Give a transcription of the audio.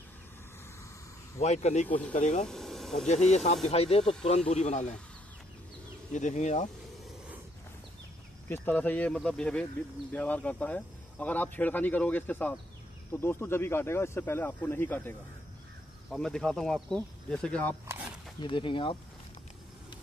White करने की कोशिश करेगा। और जैसे ये सांप दिखाई दे तो तुरंत दूरी बना लें। ये देखेंगे आप किस तरह से ये मतलब व्यवहार करता है। अगर आप छेड़खानी करोगे इसके साथ तो दोस्तों जब ही काटेगा, इससे पहले आपको नहीं काटेगा। अब मैं दिखाता हूँ आपको, जैसे कि आप ये देखेंगे आप।